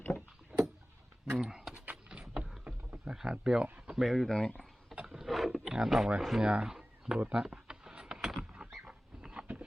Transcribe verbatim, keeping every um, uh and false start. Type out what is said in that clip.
อืม ขาดเบลเบลอยู่ตรงนี้ งานออกเลยเนี่ยหลุดนะ